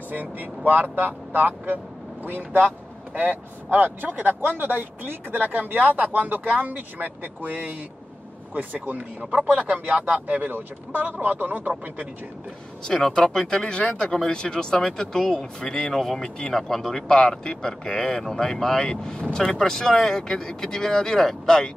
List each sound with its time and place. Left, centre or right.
0.1 s speech: right
9.4 s speech: right
12.8 s speech: centre